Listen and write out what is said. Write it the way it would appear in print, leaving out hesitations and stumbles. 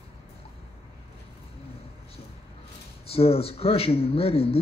So it says Cush and Midian,